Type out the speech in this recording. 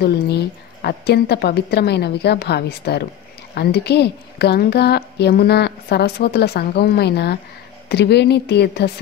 నదుల్ని అత్యంత పవిత్రమైనవిగా భావిస్తారు. అందుకే గంగా, యమున, సరస్వతుల సంగమమైన త్రివేణి తీర్థ.